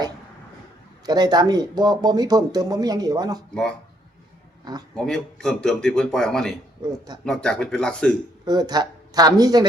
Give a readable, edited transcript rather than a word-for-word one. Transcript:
ก็ได้ตามนี้บ่มีเพิ่มเติมบ่มีหยังอีกวะเนาะ บ่ อ่ะ บ่มีเพิ่มเติมที่เพิ่นปล่อยออกมานี่ เออถ้า นอกจากเพิ่นเป็นลักซื้อ เออถ้ามีจังได